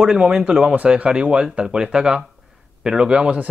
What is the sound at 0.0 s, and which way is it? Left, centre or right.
Speech, centre.